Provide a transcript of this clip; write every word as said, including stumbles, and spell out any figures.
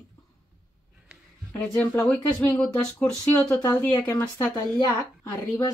Per exemple, avui que has vingut d'excursió tot el dia que hem estat al llac, arribes.